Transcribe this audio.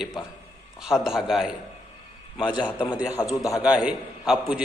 हे पहा, हा धागा आहे माझ्या हातामध्ये. हा जो धागा आहे हा पूजे.